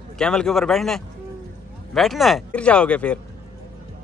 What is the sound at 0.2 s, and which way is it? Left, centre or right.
A man's voice, centre.